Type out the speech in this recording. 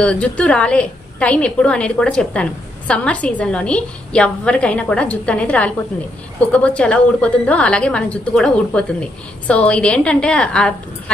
జుత్తు రాలే టైం ఎప్పుడు అనేది కూడా చెప్తాను. సమ్మర్ సీజన్లోని ఎవరికైనా కూడా జుత్తు అనేది రాలిపోతుంది. కుక్కబొచ్చు ఎలా ఊడిపోతుందో అలాగే మన జుత్తు కూడా ఊడిపోతుంది. సో ఇదేంటంటే